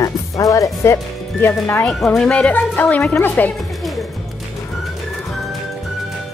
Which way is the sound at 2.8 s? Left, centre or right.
Centre.